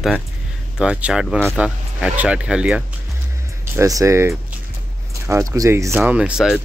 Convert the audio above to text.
है। तो आज चाट बना था, आज चाट खा लिया। वैसे आज कुछ एग्ज़ाम है शायद।